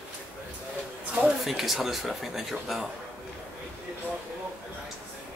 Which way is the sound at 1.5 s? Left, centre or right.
Centre.